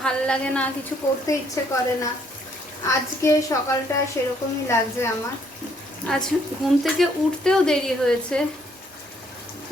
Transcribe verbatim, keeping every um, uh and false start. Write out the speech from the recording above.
ভাল লাগে না, কিছু করতে ইচ্ছে করে না। আজকে সকালটা সেরকমই লাগছে আমার। আজ ঘুম থেকে উঠতেও দেরি হয়েছে।